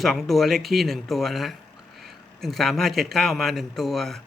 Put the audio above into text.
2ตัวเลขคี่1ตัวนะฮะ13579มา1ตัว